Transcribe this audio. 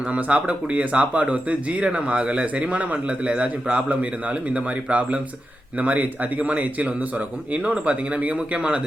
நம்ம சாப்பிடக்கூடிய சாப்பாடு வந்து ஜீரணம் ஆகலை, செரிமான மண்டலத்தில் ஏதாச்சும் ப்ராப்ளம் இருந்தாலும் இந்த மாதிரி ப்ராப்ளம்ஸ், இந்த மாதிரி அதிகமான எச்சில் வந்து சுரக்கும். இன்னொன்று பார்த்தீங்கன்னா மிக முக்கியமானது.